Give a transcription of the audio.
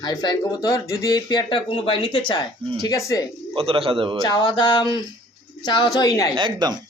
High flying কবুতর। যদি এই পেয়ারটা কোনো ভাই নিতে চায়, ঠিক আছে, কত রাখা যাবে ভাই? চাওয়া দাম চাওয়া চাই নাই। একদম।